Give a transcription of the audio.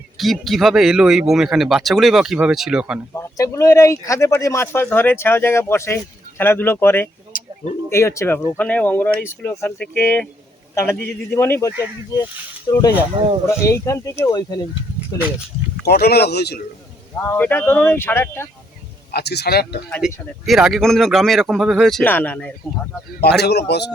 কিভাবে এলো এই বোম এখানে? বাচ্চাগুলোই বা কিভাবে ছিল ওখানে? বাচ্চাগুলো এরা এই খাদে পাড়ে মাছ ফাছ ধরে, ছাওয়া জায়গায় বসে, খেলাধুলো করে, এই হচ্ছে ব্যাপার। ওখানে অঙ্গনওয়াড়ি স্কুলে ওখান থেকে তাড়া দিয়েছে দিদিমণি, বলছে আজকে যে তোর উঠে যা, ওরা এইখান থেকে ওইখানে চলে গেছে। কটা নাগাদ হয়েছিল? এটা ধরুন ওই 8:30। আজকে 8:30। আজকে 8:30। এর আগে কোনোদিনও গ্রামে এরকম ভাবে হয়েছে? না না না, এরকম হয় না। বাচ্চাগুলো বয়স?